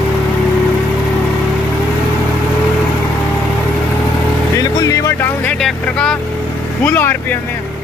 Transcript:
बिल्कुल liver down है tractor का, फुल RPM है।